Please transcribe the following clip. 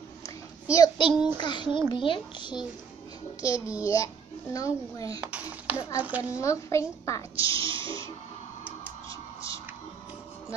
E eu tenho um carrinho bem aqui. Que ele é, não é. Não, agora não foi empate.